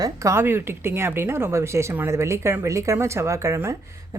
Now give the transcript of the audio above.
காவி விட்டுக்கிட்டிங்க அப்படின்னா ரொம்ப விசேஷமானது. வெள்ளிக்கிழமை செவ்வாய்க்கிழமை.